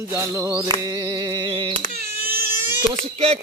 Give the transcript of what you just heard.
জালো রে। তোষকে।